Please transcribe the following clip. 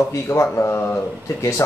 Sau khi các bạn thiết kế xong.